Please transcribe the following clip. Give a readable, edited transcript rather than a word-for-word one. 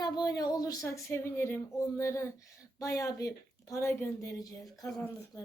Abone olursak sevinirim. Onlara bayağı bir para göndereceğiz kazandıkları.